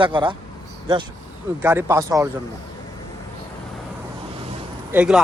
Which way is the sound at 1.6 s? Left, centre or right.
Centre.